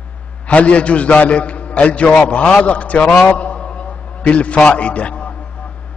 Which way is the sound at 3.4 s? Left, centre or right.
Left.